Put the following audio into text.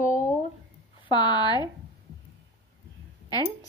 4, 5 and